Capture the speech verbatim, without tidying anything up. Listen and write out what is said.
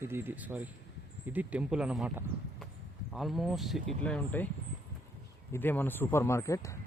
ఇది ఇది సారీ ఇది టెంపుల్ అన్నమాట. ఆల్మోస్ట్ ఇట్లనే ఉంటాయి. ఇదే మన సూపర్ మార్కెట్.